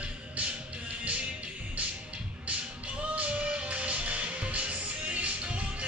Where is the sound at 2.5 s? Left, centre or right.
Right.